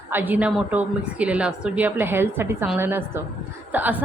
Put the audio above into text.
Ajinomoto mix केलेला असतो, जे आपल्या हेल्थसाठी चांगलं नसतं. तर असं.